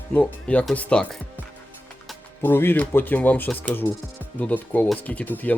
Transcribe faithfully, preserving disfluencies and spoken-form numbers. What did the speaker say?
Ну, якось так. Провірю, потім вам ще скажу додатково, скільки тут є.